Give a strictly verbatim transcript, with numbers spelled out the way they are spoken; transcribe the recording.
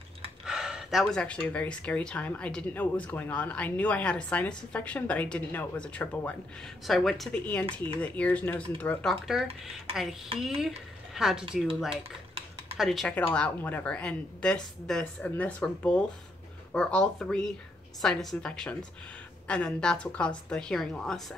That was actually a very scary time. I didn't know what was going on. I knew I had a sinus infection, but I didn't know it was a triple one. So I went to the E N T, the ears, nose, and throat doctor, and he had to do like, had to check it all out and whatever. And this, this, and this were both, or all three sinus infections. And then that's what caused the hearing loss.